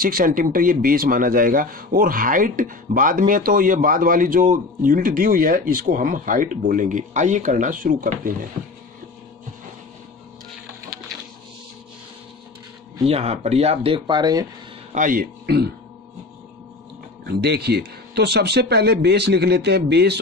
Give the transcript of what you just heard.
6 centimetre ये base माना जाएगा और हाइट बाद में, तो ये बाद वाली जो यूनिट दी हुई है इसको हम हाइट बोलेंगे। आइए करना शुरू करते हैं। यहाँ पर ये आप देख पा रहे हैं। आइए देखिए, तो सबसे पहले बेस लिख लेते हैं, बेस।